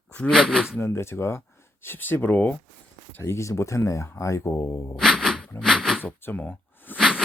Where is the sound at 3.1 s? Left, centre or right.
Left.